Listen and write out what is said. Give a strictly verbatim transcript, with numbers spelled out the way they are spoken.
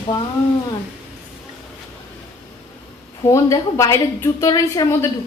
বান phone দেখো, বাইরে জুতোর ইসের মধ্যে ঢুকে।